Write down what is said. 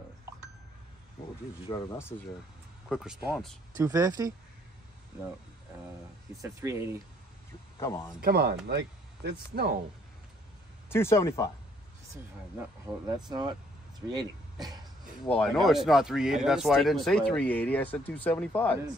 Oh, geez, you got a message there. Quick response. 250? No, he said 380. Come on. Come on, like, it's no. 275. No, that's not 380. Well, I know it's not 380. That's why I didn't say 380. I said 275.